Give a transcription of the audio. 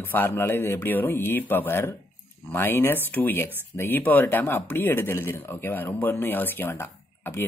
ஃபார்முலால இது எப்படி வரும்? E power minus 2x. இந்த e power term அப்படியே எடுத்து எழுதிருங்க. ஓகேவா? ரொம்ப இன்னும் யோசிக்க வேண்டாம், அப்படியே.